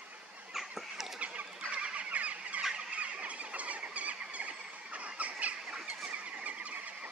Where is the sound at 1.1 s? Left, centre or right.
Right.